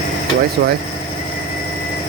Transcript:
สวยสวย